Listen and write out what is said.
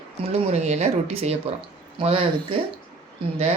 முள்ளு முருங்கையில் ரொட்டி செய்ய போகிறோம். முதல் அதுக்கு இந்த